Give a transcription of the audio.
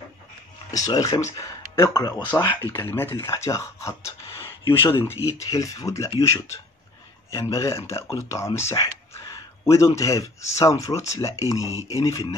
السؤال الخامس، اقرأ وصح الكلمات اللي تحتها خط. You shouldn't eat healthy food، لا you should، ينبغي أن تأكل الطعام الصحي. We don't have some fruits، لا any، any في.